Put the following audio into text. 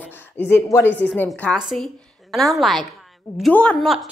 Is it, what is his name, Cassie? And I'm like, you are not.